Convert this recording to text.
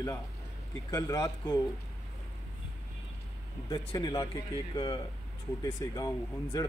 मिला कि कल रात को दक्षिण इलाके के एक छोटे से गांव हुंजड़